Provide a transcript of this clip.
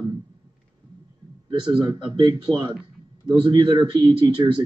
This is a big plug. Those of you that are PE teachers,